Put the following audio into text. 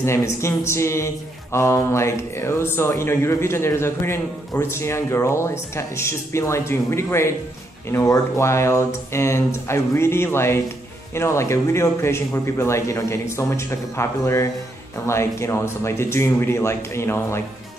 Name is Kimchi. Like also, you know, Eurovision, there's a Korean Austrian girl. She's been like doing really great, you know, worldwide, and I really like, you know, like I really appreciate for people like, you know, getting so much like popular and like, you know, so like they're doing really like, you know, like.